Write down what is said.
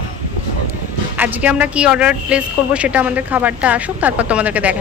আজকে আমরা কি অর্ডার প্লেস করব সেটা আমাদের খাবারটা আসুক, তারপর তোমাদেরকে দেখা।